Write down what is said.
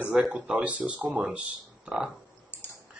Executar os seus comandos, tá?